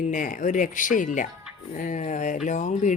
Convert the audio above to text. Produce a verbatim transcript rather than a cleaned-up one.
പിന്നെ ഒരു രക്ഷയില്ല. ലോങ്.